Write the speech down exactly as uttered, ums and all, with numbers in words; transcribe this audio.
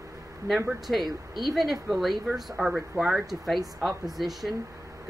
Number two, even if believers are required to face opposition,